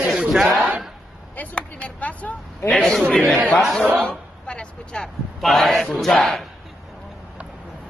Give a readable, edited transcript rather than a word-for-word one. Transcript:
Escuchar. Es un primer paso. Es un primer paso. Para escuchar. Para escuchar.